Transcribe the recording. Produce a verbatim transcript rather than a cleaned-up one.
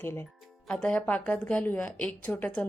केलंय. आता ह्या पाकात घालूया एक छोटा चमचा.